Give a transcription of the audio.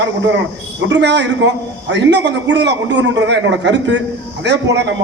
யாரும் கொண்டு வரணும், ஒற்றுமையாக தான் இருக்கும். அதை இன்னும் கொஞ்சம் கூடுதலாக கொண்டு வரணுன்றது என்னோட கருத்து. அதே போல நம்ம.